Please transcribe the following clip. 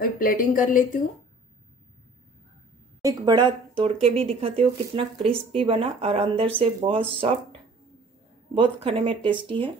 अभी प्लेटिंग कर लेती हूँ। एक बड़ा तोड़ के भी दिखाती हूँ कितना क्रिस्पी बना और अंदर से बहुत सॉफ्ट, बहुत खाने में टेस्टी है।